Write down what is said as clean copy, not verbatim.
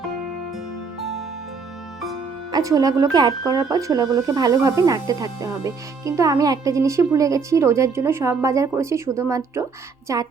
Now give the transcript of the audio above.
আর ছোলাগুলোকে add করার পর ছোলাগুলোকে ভালোভাবে নাড়তে থাকতে হবে। কিন্তু আমি একটা জিনিসই ভুলে গেছি, রোজার জন্য সব বাজার করেছি, শুধুমাত্র চাট।